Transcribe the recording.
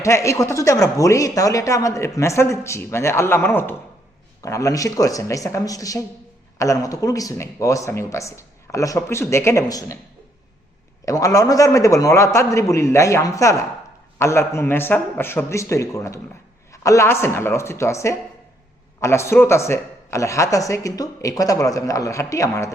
এটা এই কথা যদি আমরা বলি তাহলে এটা আমাদের মেসাল দিচ্ছি, মানে আল্লাহ আমার মতো, কারণ আল্লাহ নিষেধ করেছেন লাইসা কামিসলিহি শাই, আল্লাহর মতো কোনো কিছু নেই, ওয়া সামিউল বাসির, আল্লাহ সব কিছু দেখেন এবং শুনেন। এবং আল্লাহ অন্য জায়গার মধ্যে বলেন ওয়ালা তাদরিবুলিল্লাহি আমসালা, আল্লাহর কোনো মেসাল বা সদৃশ তৈরি করো না তোমরা। আল্লাহ আছেন, আল্লাহর অস্তিত্ব আছে, আল্লাহর স্রোত আছে, আল্লাহর হাত আছে, কিন্তু এই কথা বলা যাবে না আল্লাহর হাতটি আমার হাতে।